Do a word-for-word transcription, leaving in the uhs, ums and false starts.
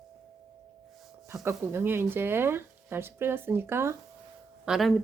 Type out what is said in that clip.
바깥 구경해. 이제 날씨 풀렸으니까. 아람이.